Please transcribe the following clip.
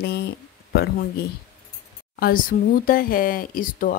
पढ़ूँगी। आज़मूदा है इस दुआ।